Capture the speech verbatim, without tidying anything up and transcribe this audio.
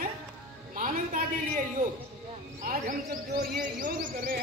मानवता के लिए योग। आज हम सब जो ये योग कर रहे हैं।